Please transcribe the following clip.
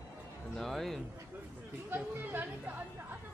Nein.